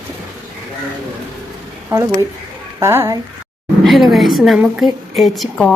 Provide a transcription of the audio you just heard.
അവള് പോയി. Bye. Hello guys, നമുക്ക് ഏച്ചി.